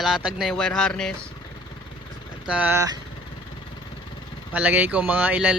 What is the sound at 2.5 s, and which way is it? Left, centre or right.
Speech, centre.